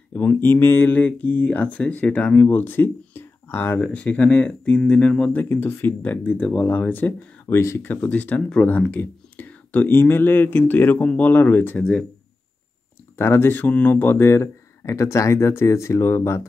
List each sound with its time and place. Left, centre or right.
0.1 s speech: left
5.4 s speech: left
6.2 s speech: centre; by 7.9 s left
7.9 s speech: centre
13.2 s speech: left